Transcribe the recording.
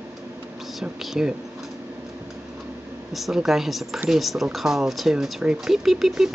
So cute. This little guy has the prettiest little call, too. It's very peep, peep, peep, peep.